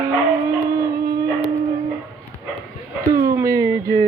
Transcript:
তুমি যে।